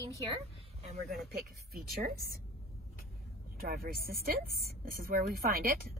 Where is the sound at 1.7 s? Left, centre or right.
Right.